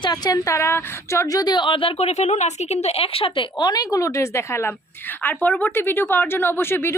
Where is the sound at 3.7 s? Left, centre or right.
Left.